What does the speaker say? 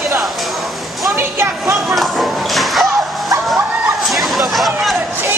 Get up. Monique got bumpers.